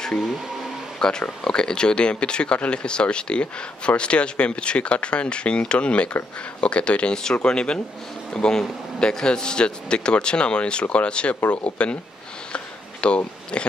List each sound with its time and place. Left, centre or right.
0.9 s speech: left
11.4 s speech: left
12.5 s a sound: left